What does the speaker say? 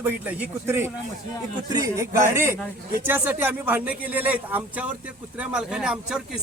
बघितलं. ही कुत्री, ही कुत्री, ही गाडी, याच्यासाठी आम्ही भांडणे केलेले आहेत. आमच्यावर ते कुत्र्या मालकाने आमच्यावर केस.